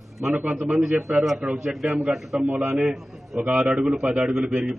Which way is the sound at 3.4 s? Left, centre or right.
Right.